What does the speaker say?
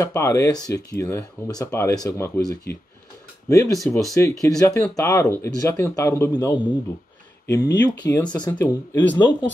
Aparece aqui, né? Vamos ver se aparece alguma coisa aqui. Lembre-se você que eles já tentaram dominar o mundo em 1561. Eles não